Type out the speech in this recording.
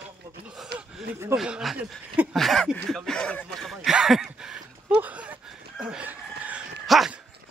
Ha!